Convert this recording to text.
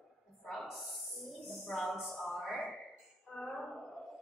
The frogs. The frogs are.